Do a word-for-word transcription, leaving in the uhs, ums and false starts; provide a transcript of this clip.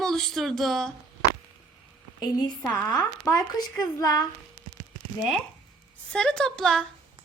Oluşturdu. Elisa baykuş kızla ve sarı topla.